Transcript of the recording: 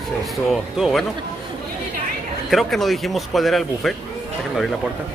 Estuvo bueno. Creo que no dijimos cuál era el buffet. Déjenme abrir la puerta.